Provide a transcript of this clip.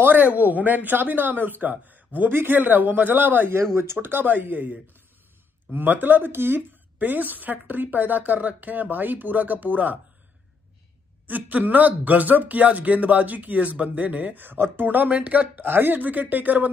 और है वो हुनैन शाह भी नाम है उसका, वो भी खेल रहा है, वो मझला भाई है, वो छोटका भाई है ये। मतलब कि पेस फैक्ट्री पैदा कर रखे हैं भाई पूरा का पूरा। इतना गजब की आज गेंदबाजी की इस बंदे ने, और टूर्नामेंट का highest wicket taker.